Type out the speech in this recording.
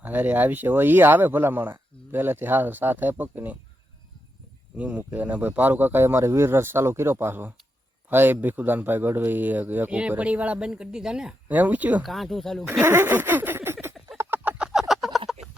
અરે આવી છે એ આવે ભલા માણા, પહેલેથી હા સાથ આપ્યો કે નહીં, નહીં મૂકે. અને ભાઈ પારુ કાકાએ મારે વીર રસ ચાલુ કર્યો પાછો. ભાઈ ભીખુદાનભાઈ ગઢવી એક ઉપર. એને પડી વાળા બંધ કરી દીધા ને. એમ પૂછ્યું. કાંઠું ચાલુ.